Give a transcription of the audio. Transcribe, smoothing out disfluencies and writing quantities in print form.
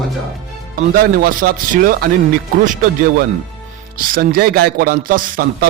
आमदार निवासात शिळं आणि निकृष्ट जेवण, संजय गायकवाडांचा संताप.